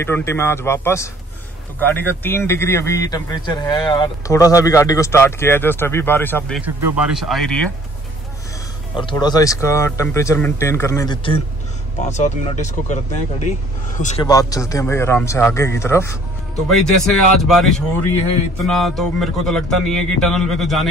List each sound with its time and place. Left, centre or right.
0.0 s a man's voice: centre
6.6 s a man's voice: centre
8.9 s a man's voice: centre
12.1 s speech: left
14.2 s a man's voice: centre